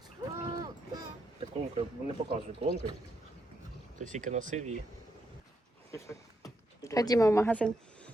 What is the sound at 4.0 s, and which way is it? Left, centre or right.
Speech, right.